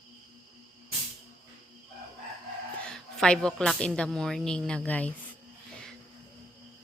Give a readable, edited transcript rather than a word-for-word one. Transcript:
5 o'clock in the morning na, guys.